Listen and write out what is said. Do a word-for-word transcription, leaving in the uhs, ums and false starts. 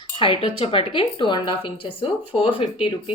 Height వచ్చేపటికి two and half inches, four fifty rupees.